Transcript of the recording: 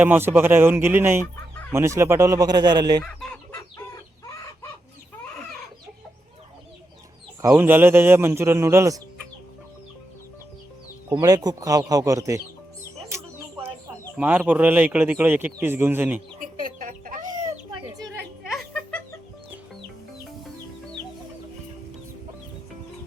मावशी बकऱ्या घेऊन गेली नाही, मनीषला पाठवलं बकऱ्या चाराले. खाऊन झालं त्याच्या मंचुरियन नूडल्स. कोंबड्या खूप खाव खाव करते. मार पोराला इकडे तिकडे एक एक पीस घेऊन सनी.